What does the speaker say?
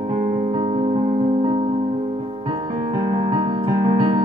(no speech)